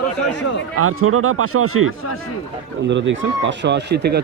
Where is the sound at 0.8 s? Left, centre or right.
Right.